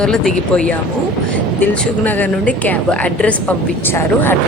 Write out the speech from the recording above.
దిగిపోయాము. దిల్సుఖ్ నగర్ నుండి cab address పంపించారు.